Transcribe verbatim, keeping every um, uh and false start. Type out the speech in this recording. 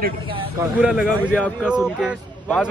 बुरा लगा मुझे आपका सुन के।